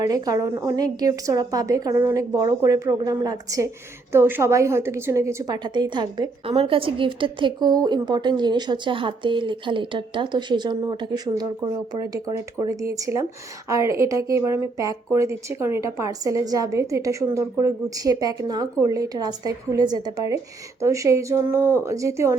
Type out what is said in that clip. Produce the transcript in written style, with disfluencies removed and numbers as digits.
কারণ অনেক গিফটস ওরা পাবে, কারণ অনেক বড় করে প্রোগ্রাম রাখছে, তো সবাই হয়তো কিছু না কিছু পাঠাতেই থাকবে। আমার কাছে গিফটের থেকেও ইম্পর্ট্যান্ট জিনিস হচ্ছে হাতে লেখা লেটারটা, তো সেই জন্য ওটাকে সুন্দর করে ওপরে ডেকোরেট করে দিয়েছিলাম। আর এটাকে এবার আমি প্যাক করে দিচ্ছি, কারণ এটা পার্সেলে যাবে, তো এটা সুন্দর করে গুছিয়ে প্যাক না করলে এটা রাস্তায় খুলে যেতে পারে। তো সেই জন্য যেহেতু